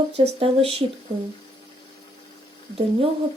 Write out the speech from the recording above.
Хлопця стала щіткою. До нього.